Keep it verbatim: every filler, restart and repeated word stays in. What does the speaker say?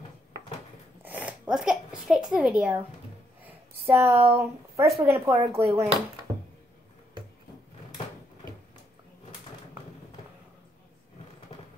Let's get straight to the video. So first we're gonna pour our glue in.